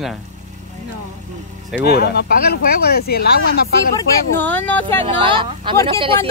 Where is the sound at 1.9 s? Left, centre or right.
Left.